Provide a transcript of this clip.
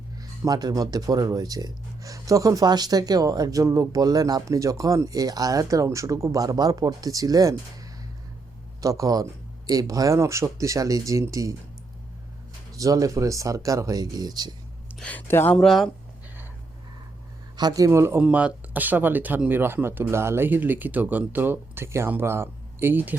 মাঠের মধ্যে পড়ে রয়েছে। তখন পাশ থেকে একজন লোক বললেন, আপনি যখন এই আয়াতের অংশটুকু বারবার পড়তেছিলেন তখন এই ভয়ানক শক্তিশালী জিনটি জলে পড়ে সারকার হয়ে গিয়েছে। তাই আমরা হাকিমুল উম্মাদ আশরাফ আলী থানভী রহমতুল্লাহ আলাইহির লিখিত গ্রন্থ থেকে আমরা এই ইতিহাস।